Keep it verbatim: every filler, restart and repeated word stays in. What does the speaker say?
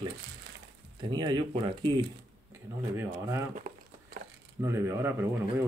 Tenía yo por aquí, que no le veo ahora, no le veo ahora, pero bueno, voy a